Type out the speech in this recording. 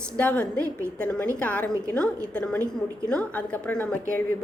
வந்து இப்போ இத்தனை மணிக்கு ஆரம்பிக்கணும், இத்தனை மணிக்கு முடிக்கணும், அதுக்கப்புறம் நம்ம கேள்வி.